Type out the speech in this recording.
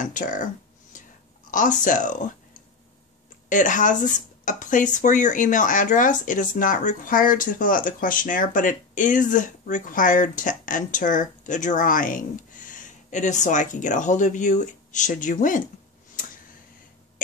Enter. Also, it has a place for your email address. It is not required to fill out the questionnaire, but it is required to enter the drawing. It is so I can get a hold of you should you win.